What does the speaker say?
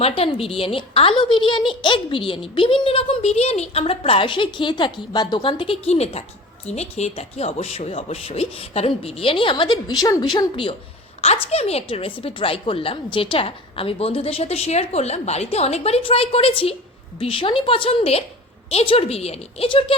Mutton biryani, আলু biryani, egg biryani, বিভিন্ন রকম বিরিয়ানি আমরা প্রায়শই খেয়ে থাকি বা দোকান থেকে কিনে থাকি, কিনে খেয়ে থাকি অবশ্যই অবশ্যই, কারণ বিরিয়ানি আমাদের ভীষণ ভীষণ প্রিয়। আজকে আমি একটা রেসিপি ট্রাই করলাম, যেটা আমি বন্ধুদের সাথে শেয়ার করলাম। বাড়িতে অনেকবারই ট্রাই করেছি, ভীষণই পছন্দের এঁচোড় বিরিয়ানি। এঁচোড়কে।